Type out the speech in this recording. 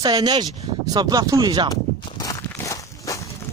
À la neige, ils sont partout les arbres.